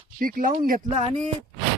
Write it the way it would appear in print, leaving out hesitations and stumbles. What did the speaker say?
पीक लावून घेतलं आणि.